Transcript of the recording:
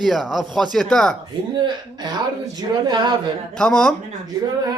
Ev xasiyete. Hîn her cîranê hev in. Tamam. Cîranê.